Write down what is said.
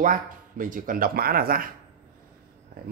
Mình chỉ cần đọc mã là ra.